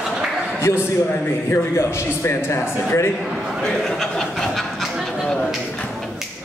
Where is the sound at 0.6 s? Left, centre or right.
Left.